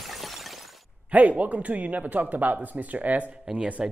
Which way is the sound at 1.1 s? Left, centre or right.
Right.